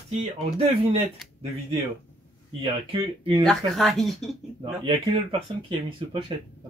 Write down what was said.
En devinette de vidéo. Il n'y a qu'une autre personne. Darkrai. Non, il n'y a qu'une autre personne qui a mis sous pochette.